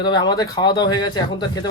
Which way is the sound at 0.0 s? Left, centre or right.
Centre.